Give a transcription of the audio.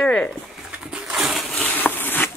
It.